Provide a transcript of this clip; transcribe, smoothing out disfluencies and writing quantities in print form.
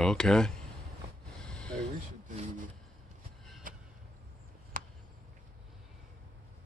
Okay. Hey, we should do.